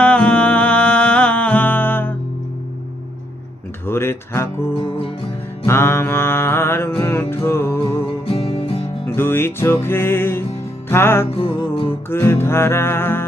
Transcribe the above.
ধরে থাকুক আমার মুঠো, দুই চোখে থাকুক ধারা।